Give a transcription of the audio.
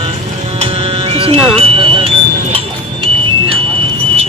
Sina.